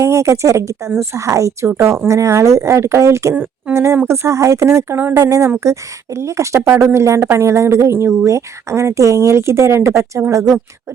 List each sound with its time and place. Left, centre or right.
0.0 s a woman's voice: right
3.3 s speech: right
3.8 s a woman's voice: right